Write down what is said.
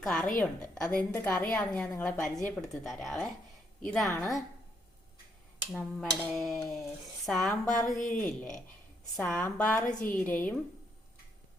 കറിയുണ്ട്. അതെന്ത് കറിയാണെന്ന് ഞാൻ നിങ്ങളെ പരിചയപ്പെടുത്തി തരാവേ. ഇതാണ് നമ്മുടെ സാമ്പാർ ചീരയില്ലേ, സാമ്പാർ ചീരയും.